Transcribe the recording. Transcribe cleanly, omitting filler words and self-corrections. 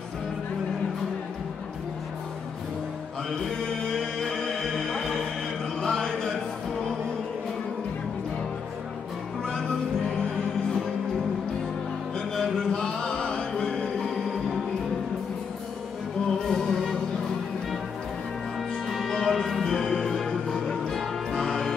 I live a life that's full, rather be in every highway, and more, much more than this. I